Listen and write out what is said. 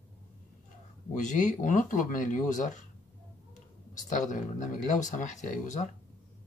و J، ونطلب من ال user مستخدم البرنامج: لو سمحت يا user.